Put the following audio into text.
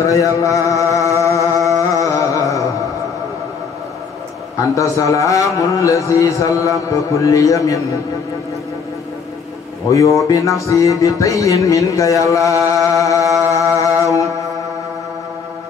Yàlla. Anta salaamu allazi sallamta kulli yamin uyubi nafsi bi tayyin minka yàlla.